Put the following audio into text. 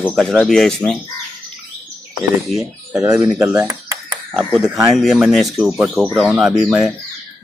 वो कचरा भी है इसमें, ये देखिए कचरा भी निकल रहा है। आपको दिखाने के लिए मैंने इसके ऊपर ठोक रहा हूँ ना। अभी मैं।